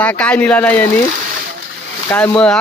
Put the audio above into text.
काय निला नाही यांनी काय मग.